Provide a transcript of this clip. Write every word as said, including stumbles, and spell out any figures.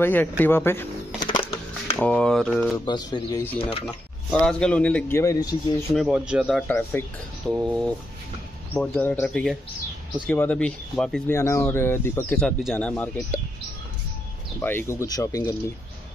भाई एक्टिवा पे, और बस फिर यही सीन है अपना। और आजकल होने लग गई है भाई ऋषिकेश में बहुत ज़्यादा ट्रैफिक, तो बहुत ज़्यादा ट्रैफिक है। उसके बाद अभी वापस भी आना है और दीपक के साथ भी जाना है मार्केट, भाई को कुछ शॉपिंग करनी है।